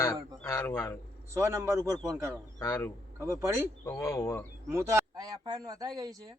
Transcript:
સારું સારું. 100 નંબર ઉપર ફોન કરવાનો. સારું. ખબર પડી? ઓહો ઓહો. હું તો આ એફઆઈઆર નોંધાઈ ગઈ છે.